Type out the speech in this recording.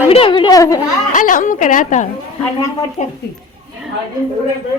ಬಿಡು ಬಿಡು, ಅಲ್ಲ ಅಮ್ಮ ಕರಾತ.